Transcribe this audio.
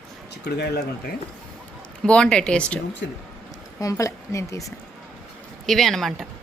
చిక్కుడుకాయలాగా ఉంటాయి. బాగుంటాయి టేస్ట్. వంపలే, నేను తీసాను. ఇవే అనమాట.